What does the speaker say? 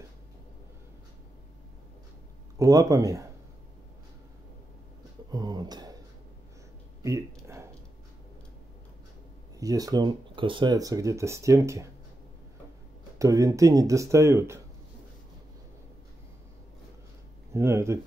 Лапами. Вот. И если он касается где-то стенки, то винты не достают. Не знаю, это